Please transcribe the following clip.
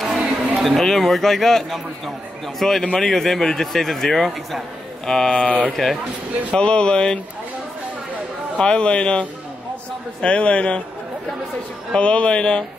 It didn't work like that? The numbers don't. So like the money goes in, but it just stays at zero? Exactly. Okay. Hello, Lane. Hi, Lena. Hey, Lena. Hello, Lena.